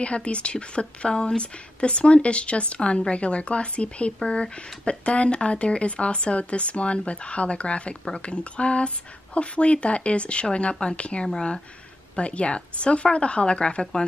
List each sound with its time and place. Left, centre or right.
0.0 s speech: left
11.2 s speech: centre
12.2 s speech: left